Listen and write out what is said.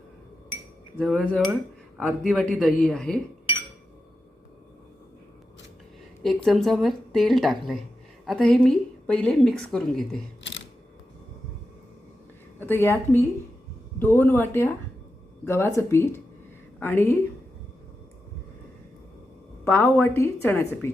जवळजवळ अर्धी वाटी दही आहे. एक चमचाभर तेल टाकलं आहे. आता हे मी पहिले मिक्स करून घेते. आता यात मी 2 वाट्या गव्हाचं पीठ आणि पाव वाटी चण्याचं पीठ.